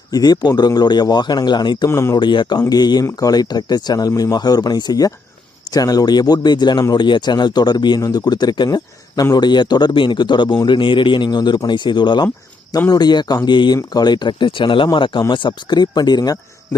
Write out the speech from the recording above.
இதே போன்ற உங்களுடைய வாகனங்கள் அனைத்தும் நம்மளுடைய காங்கேயம் காலை டிராக்டர் சேனல் மூலியமாக விற்பனை செய்ய சேனலுடைய போர்ட் பேஜில் நம்மளுடைய சேனல் தொடர்பு எண் வந்து கொடுத்துருக்கேங்க. நம்மளுடைய தொடர்பு எண்ணுக்கு தொடர்பு கொண்டு நேரடியாக நீங்கள் வந்து விற்பனை செய்து கொள்ளலாம். நம்மளுடைய காங்கேயம் காலை டிராக்டர் சேனலை மறக்காமல் சப்ஸ்கிரைப் பண்ணிடுங்க. இந்த